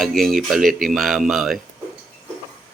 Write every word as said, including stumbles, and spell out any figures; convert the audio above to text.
Saging ipalit ni mama eh.